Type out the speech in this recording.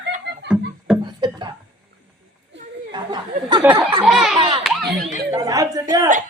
தாத்தா.